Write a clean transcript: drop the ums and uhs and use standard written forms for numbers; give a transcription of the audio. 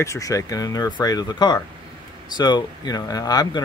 Are shaking and they're afraid of the car. So, you know, and I'm going